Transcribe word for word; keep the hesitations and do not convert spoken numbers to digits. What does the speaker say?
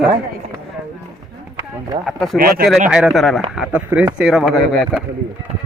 आता सुरुवात केलंय पायऱ्या चढायला. आता फ्रेश चेहरा बघा याचा.